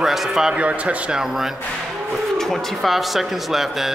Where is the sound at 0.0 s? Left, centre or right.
Centre.